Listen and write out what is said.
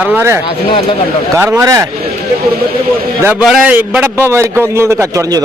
കാരണവരെ ഇവിടെ ഇപ്പൊ വരിക്കൊന്നും കച്ചവടം ചെയ്തു.